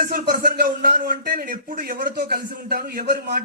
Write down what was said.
Successful person గా ఉన్నాను అంటే నేను ఎప్పుడు ఎవరితో కలిసి ఉంటాను, ఎవరి మాట.